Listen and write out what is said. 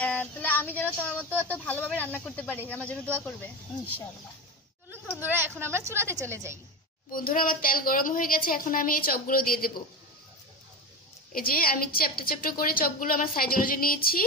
তাহলে আমি যেন তোমার মতো এত ভালোভাবে রান্না করতে পারি, আমার জন্য দোয়া করবে ইনশাআল্লাহ। চলুন বন্ধুরা, এখন আমরা চুলাতে চলে যাই। বন্ধুরা, আমার তেল গরম হয়ে গেছে, এখন আমি এই চপগুলো দিয়ে দেব। এই যে আমি চ্যাপটা চ্যাপটা করে চপগুলো আমার সাইজ অনুযায়ী নিয়েছি।